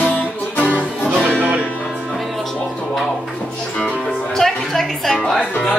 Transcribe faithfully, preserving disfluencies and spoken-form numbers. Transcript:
Dobar, dobar je. Čekaj, čekaj sekund. Ajde, daj.